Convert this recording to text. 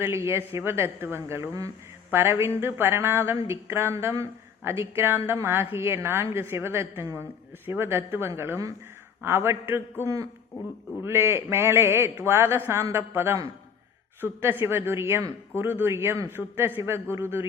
முதலிய சிவதத்துவங்களும் பரவிந்து பரநாதம் திக்ராந்தம் அதிக்ராந்தம் ஆகிய 4 சிவதத்துவங்களும் அவற்றுக்கும் உள்ளே மேலே துவாதசாந்த பதம் சுத்த சிவதுரியம் குருதுரியம் சுத்த சிவகுருதுரியம்.